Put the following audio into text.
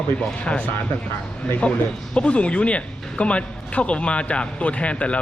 ไปบอกข่าวสารต่างๆ ในครัวเรือน เพราะผู้สูงอายุเนี่ยก็มาเท่ากับมาจากตัวแทนแต่ละ